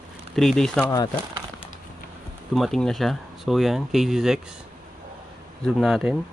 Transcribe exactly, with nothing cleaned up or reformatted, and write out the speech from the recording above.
three days lang ata. Dumating na siya. So yan, K Z X. Zoom natin.